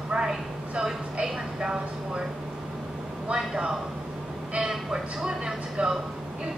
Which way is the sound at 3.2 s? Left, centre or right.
Centre.